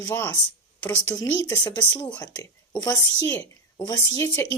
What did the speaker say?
Вас. Просто вмійте себе слухати. У вас є ця.